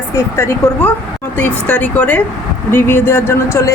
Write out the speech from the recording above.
আজকে ইফতারি করব। মতো ইফতারি করে রিভিউ দেওয়ার জন্য চলে।